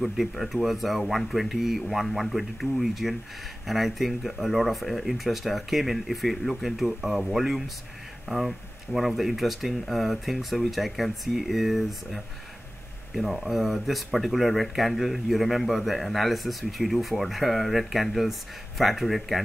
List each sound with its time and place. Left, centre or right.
0.0 s speech: centre